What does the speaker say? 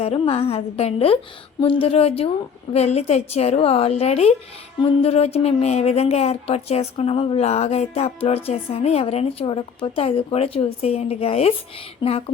మా హస్బెండ్ ముందు రోజు వెళ్ళి తెచ్చారు. ఆల్రెడీ ముందు రోజు మేము ఏ విధంగా ఏర్పాటు చేసుకున్నామో వ్లాగ్ అయితే అప్లోడ్ చేశాను. ఎవరైనా చూడకపోతే అది కూడా చూసేయండి గైస్. నాకు.